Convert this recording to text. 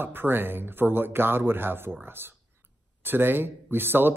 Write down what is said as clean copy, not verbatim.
Praying for what God would have for us. Today, we celebrate.